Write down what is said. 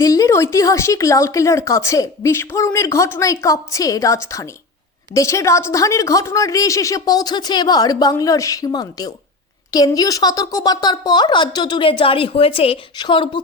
দিল্লির ঐতিহাসিক লালকেল্লার কাছে বিস্ফোরণের ঘটনায় কাঁপছে রাজধানী। দেশের রাজধানীর ঘটনার রেশ এসে পৌঁছেছে এবার বাংলার সীমান্তেও। কেন্দ্রীয় সতর্কবার্তার পর রাজ্য জুড়ে জারি হয়েছে সর্বোচ্চ।